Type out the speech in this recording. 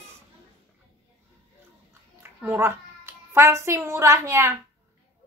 Murah. Versi murahnya.